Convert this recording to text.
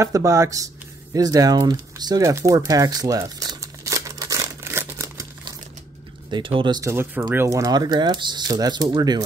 Half the box is down. Still got 4 packs left. They told us to look for real one autographs, so that's what we're doing.